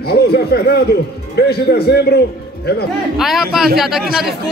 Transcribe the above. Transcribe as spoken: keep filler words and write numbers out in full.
Alô, Zé Fernando, mês de dezembro. É na... Aí, rapaziada, aqui na disputa.